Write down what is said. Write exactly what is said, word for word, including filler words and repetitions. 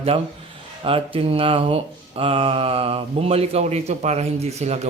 At yun nga ho, ah, bumalik ako rito para hindi sila.